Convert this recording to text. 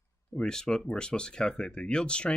We're supposed to calculate the yield strength.